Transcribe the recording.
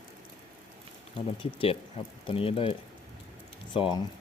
มาวันที่ 7ครับ ตอนนี้ได้ 2